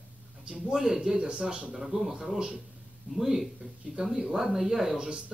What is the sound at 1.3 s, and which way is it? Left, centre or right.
Speech, right.